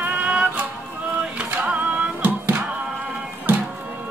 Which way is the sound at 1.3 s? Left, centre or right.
Centre.